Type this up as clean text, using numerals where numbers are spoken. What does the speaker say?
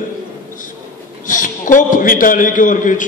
Скоп Виталий Георгиевич.